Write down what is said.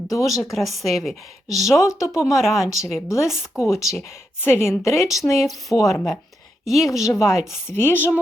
Дуже красиві, жовто-помаранчеві, блискучі, циліндричної форми. Їх вживають в свіжому.